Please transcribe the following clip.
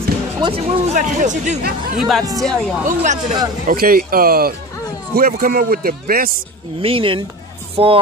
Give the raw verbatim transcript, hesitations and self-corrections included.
What, what we about to do? What you do? He about to tell y'all. What we about to do? Okay, uh, whoever come up with the best meaning for.